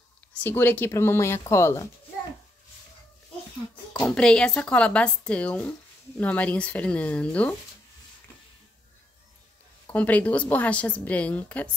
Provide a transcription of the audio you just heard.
Segura aqui pra mamãe a cola. Comprei essa cola bastão no Amarinhos Fernando. Comprei duas borrachas brancas.